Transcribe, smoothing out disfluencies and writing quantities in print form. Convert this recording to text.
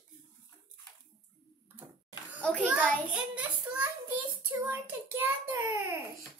Okay, guys. In this slime, these two are together.